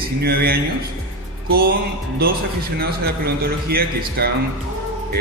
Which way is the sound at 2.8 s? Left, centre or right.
Right.